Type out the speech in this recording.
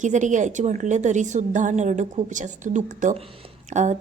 जरी गिळायची म्हटलं तरीसुद्धा नरडं खूप जास्त दुखतं.